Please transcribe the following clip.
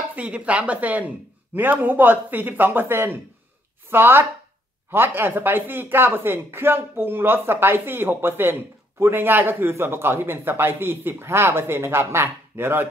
43%เนื้อหมูบด 42%ซอส Hot and Spicy 9%เครื่องปรุงรส Spicy 6%พูดง่ายๆก็คือส่วนประกอบที่เป็น spicy 15%นะครับ มา เดี๋ยวเรา